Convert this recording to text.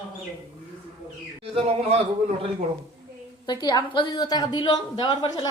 লবণ হয় লটারি করো। তা কি আমি 25,000 টাকা দিল, দেওয়ার পরে।